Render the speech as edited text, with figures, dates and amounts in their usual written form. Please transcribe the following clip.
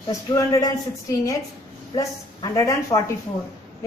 Plus 216x plus 144.